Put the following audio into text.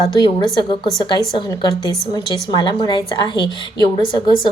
तू एवढं सगळं कसं काय सहन करतेस? म्हणजेच मला म्हणायचं आहे, एवढं सगळं.